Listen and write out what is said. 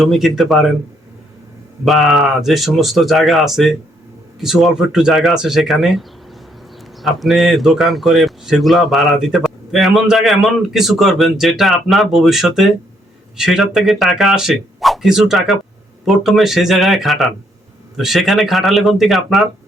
জমি কিনতে পারেন, বা যে সমস্ত জায়গা আছে, কিছু অল্প একটু জায়গা আছে, সেখানে আপনি দোকান করে সেগুলা ভাড়া দিতে পারেন। তো এমন জায়গায় এমন কিছু করবেন যেটা আপনার ভবিষ্যতে সেটার থেকে টাকা আসে, কিছু টাকা প্রথমে সে জায়গায় খাটান। তো সেখানে খাটালে কোন থেকে আপনার।